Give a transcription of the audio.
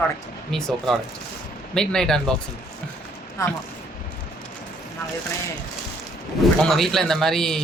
Product. Meesho product, midnight unboxing. ஆமாம், நாங்கள் ஏற்கனவே உங்கள் வீட்டில் இந்த மாதிரி.